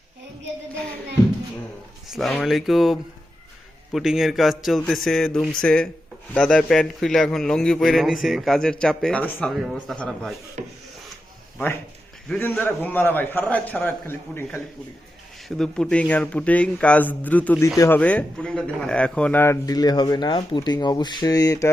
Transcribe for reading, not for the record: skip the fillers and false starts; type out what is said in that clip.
আসসালামু আলাইকুম। পুটিং এর কাজ চলতেছে দুমসে। দাদার প্যান্ট খুলে এখন লুঙ্গি পরে নিছে কাজের চাপে। কাজের চাপে অবস্থা খারাপ ভাই। ভাই দুদিন ধরে ঘুম মারা ভাই, সারা রাত সারা রাত খালি পুডিং, খালি পুডিং, শুধু পুটিং আর পুটিং। কাজ দ্রুত দিতে হবে, পুডিংটা দেখান। এখন আর ডিলে হবে না। পুটিং অবশ্যই এটা।